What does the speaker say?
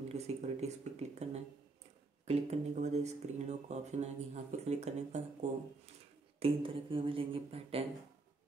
Security, इस पर click करना है। क्लिक करने के बाद स्क्रीन लॉक का ऑप्शन आएगा। यहाँ पे क्लिक करने के बाद आपको तीन तरह के मिलेंगे पैटर्न।